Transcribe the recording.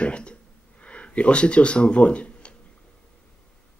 Krevet. I osjetio sam vonj.